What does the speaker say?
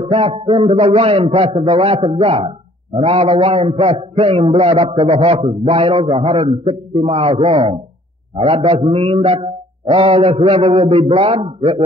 Cast into the winepress of the wrath of God. And out of the winepress came blood up to the horses' bridles, 160 miles long. Now that doesn't mean that all this river will be blood. It will